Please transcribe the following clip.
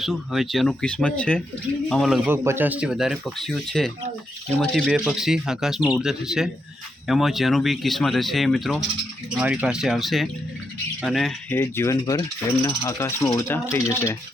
શું હવે જેનું કિસ્મત છે. આમાં લગભગ 50થી વધારે પક્ષીઓ છે. એમાંથી બે પક્ષી આકાશમાં ઉડતા થશે. એમાં જેનું બી કિસ્મત હશે એ મિત્રો મારી પાસે આવશે અને એ જીવનભર એમના આકાશમાં ઉડતા થઈ જશે.